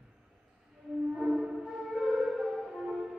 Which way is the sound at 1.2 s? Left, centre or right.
Centre.